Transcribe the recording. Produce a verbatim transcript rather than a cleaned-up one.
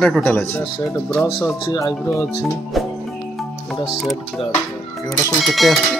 Total ଅଛି। Set brush ଅଛି, eyebrow ଅଛି, ଗୋଟେ ସେଟ୍ ପୁରା ଅଛି। ଏଗୁଡ଼ା ସବୁ କେତେ ଆସୁଛି?